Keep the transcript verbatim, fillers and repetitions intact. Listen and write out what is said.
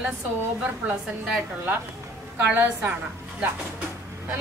നല്ല sober pleasant ആയിട്ടുള്ള colours ആണ്. ഇതാ.